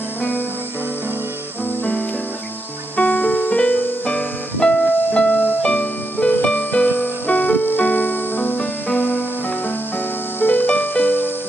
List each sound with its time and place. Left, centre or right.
3.0 s music: left
10.4 s music: left